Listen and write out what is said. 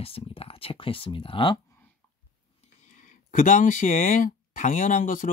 했습니다. 체크했습니다. 그 당시에 당연한 것으로.